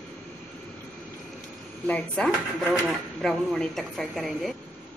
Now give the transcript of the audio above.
Light सा brown होने तक फ्राई करेंगे।